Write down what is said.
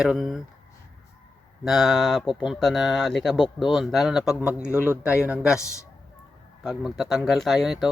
Meron na pupunta na alikabok doon, lalo na pag maglulod tayo ng gas. Pag magtatanggal tayo nito.